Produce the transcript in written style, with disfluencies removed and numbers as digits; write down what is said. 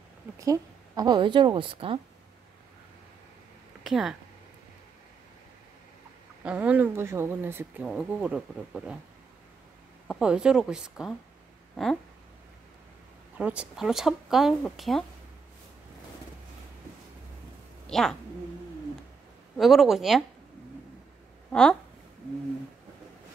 루키? 아빠 왜 저러고 있을까? 루키야. 어, 눈부셔, 어긋난 새끼. 어이구, 그래, 그래, 그래. 아빠 왜 저러고 있을까? 어? 발로 차볼까, 루키야? 야! 왜 그러고 있냐? 어?